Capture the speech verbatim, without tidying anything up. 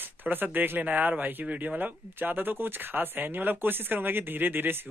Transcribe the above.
थोड़ा सा देख लेना यार भाई की वीडियो, मतलब ज्यादा तो कुछ खास है नहीं, मतलब कोशिश करूंगा कि धीरे धीरे।